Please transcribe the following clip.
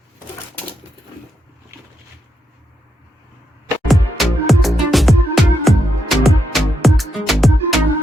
(no speech)